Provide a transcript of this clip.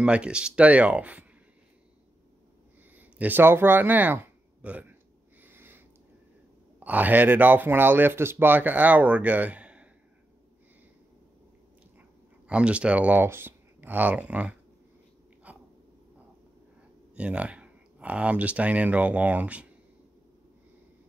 Make it stay off. It's off right now, but I had it off when I left this bike an hour ago. I'm just at a loss. I don't know. You know, I'm just ain't into alarms.